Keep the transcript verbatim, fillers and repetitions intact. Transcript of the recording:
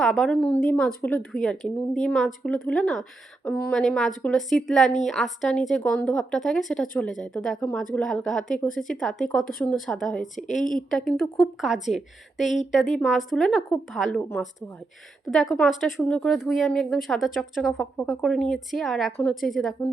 আবারও নুন দিয়ে মাছগুলো ধুই আর কি। নুন দিয়ে মাছগুলো ধুলে না মানে মাছগুলো শীতলানি আষ্টানি যে গন্ধ ভাবটা থাকে সেটা চলে যায়। তো দেখো মাছগুলো হালকা হাতে কষেছি, তাতে কত সুন্দর সাদা হয়েছে। এই ইটটা কিন্তু খুব কাজের, তো এই ইটটা দিয়ে মাছ ধুলে না খুব ভালো মাছ ধোয়া হয়। তো দেখো মাছটা সুন্দর করে ধুয়ে আমি একদম সাদা চকচকা ফকফকা করে নিয়েছি। আর এখন হচ্ছে এই যে দেখো।